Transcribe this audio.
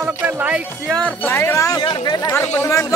ᱟᱞᱚᱯᱮ like, share, subscribe ᱟᱨ ᱠᱚᱢᱮᱱᱴ ᱫᱚ᱾